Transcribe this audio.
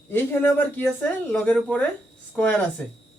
এইখানে আবার কি আছে? লগের উপরে স্কোয়ার আছে।